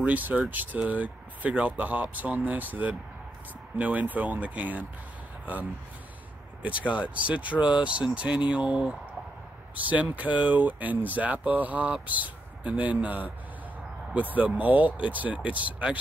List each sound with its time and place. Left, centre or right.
0.0 s speech: centre
6.9 s speech: centre